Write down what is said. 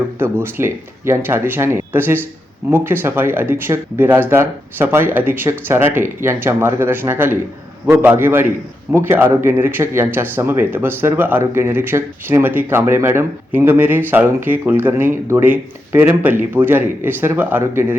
आयुक्त भोसले यांच्या आदेशाने तसेच मुख्य सफाई अधीक्षक बिराजदार, सफाई अधीक्षक चराटे यांच्या मार्गदर्शनाखाली व बागेवाडी मुख्य आरोग्य निरीक्षक यांच्या समवेत व सर्व आरोग्य निरीक्षक श्रीमती कांबळे मॅडम, हिंगमिरे, साळुंखे, कुलकर्णी, दोडे, पेरमपल्ली, पुजारी हे सर्व आरोग्य.